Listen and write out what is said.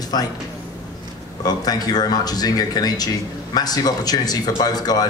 Fight. Well, thank you very much, Azinga, Kenichi. Massive opportunity for both guys.